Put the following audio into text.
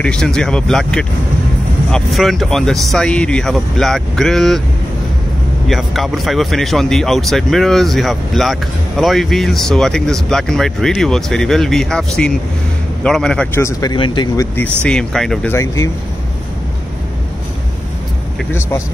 Additions, you have a black kit up front. On the side, you have a black grille. You have carbon fiber finish on the outside mirrors. You have black alloy wheels. So I think this black and white really works very well. We have seen a lot of manufacturers experimenting with the same kind of design theme. Let me just pass.